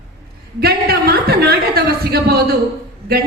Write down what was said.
ಗಂಡ ಮಾತನಾಡದವ ಸಿಗಬಹುದು. ಗಂಡ.